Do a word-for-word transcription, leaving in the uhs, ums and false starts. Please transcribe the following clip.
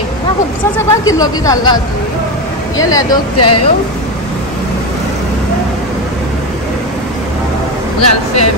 Sa se pa ki lopital la tou. Gen lè doktè yo pral fèmen.